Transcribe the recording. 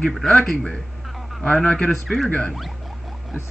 Keep attacking me. Why not get a spear gun? This